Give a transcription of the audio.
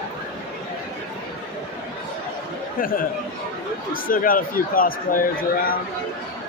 We still got a few cosplayers around.